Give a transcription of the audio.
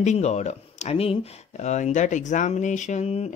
Order. I mean, in that examination,